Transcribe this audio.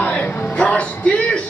Curse.